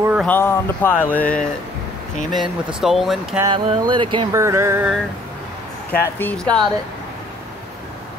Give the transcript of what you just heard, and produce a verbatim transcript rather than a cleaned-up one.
Honda Pilot came in with a stolen catalytic converter. Cat thieves got it.